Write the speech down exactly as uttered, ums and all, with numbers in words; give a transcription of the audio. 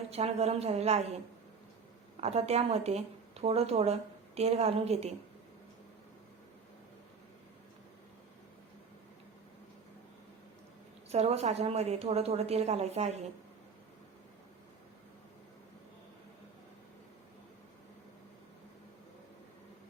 छान गरम झालेलं आहे. आता त्यामध्ये थोडं थोडं तेल घालून घेते. सर्व साच्यांमध्ये थोडं थोडं तेल घालायचं आहे.